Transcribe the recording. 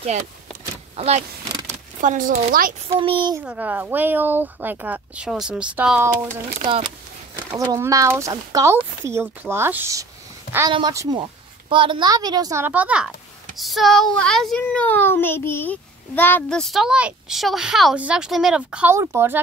it. I like fun little light for me, like a whale, like a show some stars and stuff, a little mouse, a Garfield plush, and a much more. But that video's not about that. So, as you know, maybe, that the Starlight Show house is actually made of cardboard. It's